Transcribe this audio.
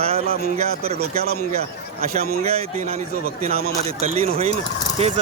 पायाला मुंग्या तर डोक्याला मुंग्या, अशा मुंग्या येतील आणि जो भक्तिनामामध्ये तल्लीन होईन तेच.